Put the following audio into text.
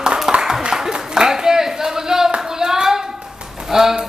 Okey, sebelum pulang,